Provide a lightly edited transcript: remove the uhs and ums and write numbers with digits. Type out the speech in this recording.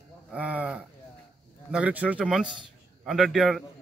Nagarik Suraksha Manch under their